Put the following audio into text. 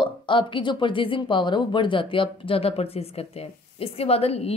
आपकी जो purchasing power है वो बढ़ जाती है, आप ज़्यादा परचेज करते हैं। इसके बाद।